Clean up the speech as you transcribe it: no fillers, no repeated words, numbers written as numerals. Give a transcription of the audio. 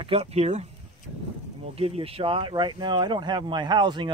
Back up here, and we'll give you a shot. Right now I don't have my housing